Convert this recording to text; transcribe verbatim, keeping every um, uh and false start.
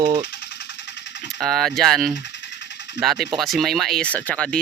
Uh, dyan, dati po kasi may mais at saka dito.